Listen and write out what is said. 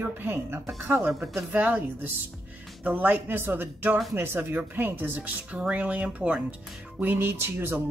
Your paint, not the color, but the value, the lightness or the darkness of your paint is extremely important. We need to use a